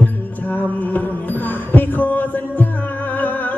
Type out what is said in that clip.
ช่ำพี่ขอสัญญา